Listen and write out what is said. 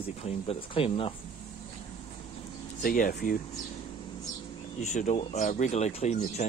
Clean, but it's clean enough. So yeah, if you should regularly clean your chain.